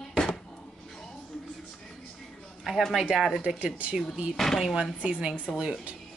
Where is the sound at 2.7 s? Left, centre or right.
Centre.